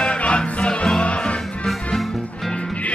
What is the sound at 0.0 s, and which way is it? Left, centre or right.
Music, left.